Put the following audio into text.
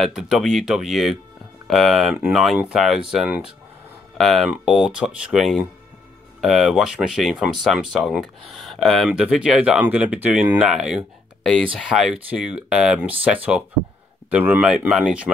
The WW9000 all touchscreen wash machine from Samsung. The video that I'm going to be doing now is how to set up the remote management.